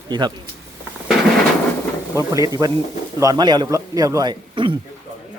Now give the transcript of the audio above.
นี่ครับ ผลผลิตที่เพิ่นหลอนมาแล้วเรียบร้อย